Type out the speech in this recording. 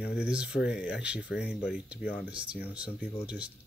This is for actually for anybody, to be honest. You know, some people just